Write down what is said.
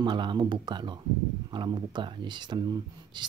Malah membuka loh, malah membuka. Jadi sistem